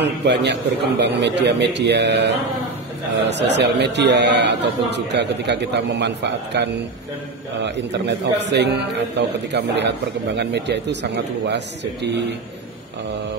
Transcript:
Banyak berkembang media-media, sosial media, ataupun juga ketika kita memanfaatkan Internet of Things atau ketika melihat perkembangan media itu sangat luas. Jadi